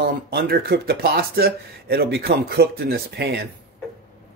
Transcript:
Undercook the pasta, it'll become cooked in this pan.